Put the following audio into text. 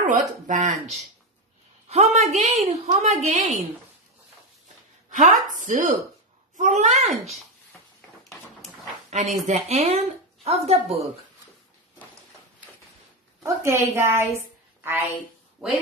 Carrot Bunch. Home again, home again. Hot soup for lunch. And it's the end of the book. Okay, guys, I wait.